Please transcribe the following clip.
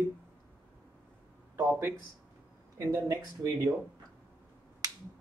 Topics in the next video.